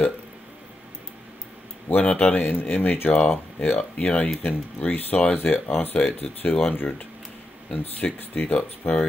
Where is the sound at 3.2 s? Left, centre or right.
Left.